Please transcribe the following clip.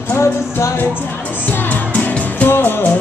Other side.